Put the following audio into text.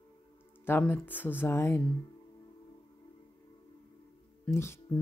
Damit zu sein, nicht.